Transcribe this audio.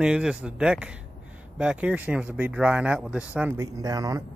News is the deck back here seems to be drying out with this sun beating down on it.